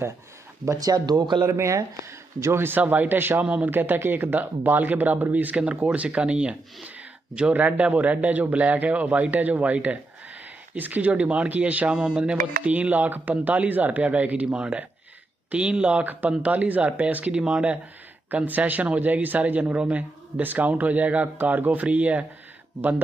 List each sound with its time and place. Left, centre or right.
0.7 s speech: right
2.8 s speech: right
18.3 s speech: right